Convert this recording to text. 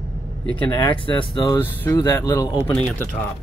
You can access those through that little opening at the top.